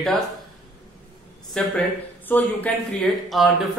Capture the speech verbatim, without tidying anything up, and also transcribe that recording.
Separate, so you can create a different.